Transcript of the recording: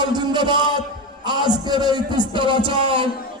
জিন্দাবাদ। আজকের এই তিস্তা বাঁচাও।